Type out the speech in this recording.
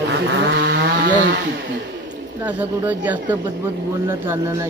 तिकडं या चिठ्ठी. असं कुठं जास्त बदबद बोलणं चालणं नाही.